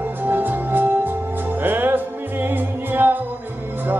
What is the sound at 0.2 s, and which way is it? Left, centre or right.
Music, right.